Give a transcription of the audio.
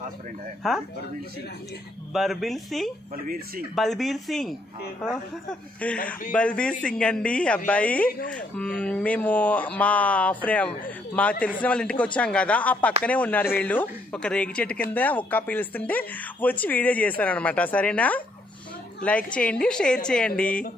हाँ? బర్బిల్ సింగ్, బల్బీర్ సింగ్, బల్బీర్ సింగ్ అండి అబ్బాయి. మేము మా తెలిసిన వాళ్ళ ఇంటికి వచ్చాం కదా, ఆ పక్కనే ఉన్నారు వీళ్ళు. ఒక రేగి చెట్టు కింద ఒక్క పీలుస్తుంటే వచ్చి వీడియో చేశాను అనమాట. సరేనా? లైక్ చేయండి, షేర్ చేయండి.